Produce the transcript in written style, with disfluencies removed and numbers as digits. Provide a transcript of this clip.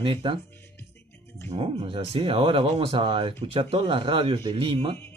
Neta. No, no es así. Ahora vamos a escuchar todas las radios de Lima.